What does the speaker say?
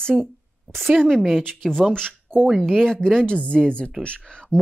firmemente que vamos colher grandes êxitos.